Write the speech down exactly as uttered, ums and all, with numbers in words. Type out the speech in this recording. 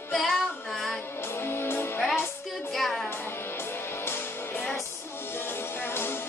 About my Nebraska guy. Yeah, something about.